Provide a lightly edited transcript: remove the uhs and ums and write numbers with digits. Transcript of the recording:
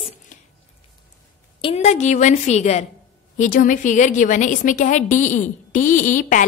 In the given figure, ये जो हमें फिगर गिवन है इसमें क्या है, DE।